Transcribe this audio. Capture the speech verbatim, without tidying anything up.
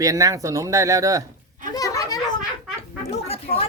ปลี่ยนนางสนมได้แล้วเด้อ เขาเรียกอะไรนะลุงลูกกระท้อน